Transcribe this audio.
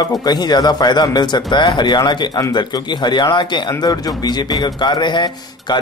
को कहीं ज्यादा फायदा मिल सकता है हरियाणा के अंदर, क्योंकि हरियाणा के अंदर जो बीजेपी का कार्य है,